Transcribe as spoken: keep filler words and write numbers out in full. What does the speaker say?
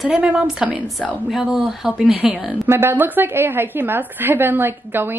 Today my mom's coming, so we have a little helping hand. My bed looks like a high-key mess because I've been like going